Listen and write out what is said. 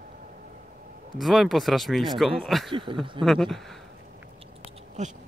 Dzwoń po straż miejską. Nie, cicho, nic nie będzie. Chodź.